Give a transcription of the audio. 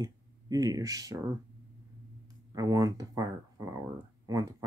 Yes, sir. I want the fire flower. I want the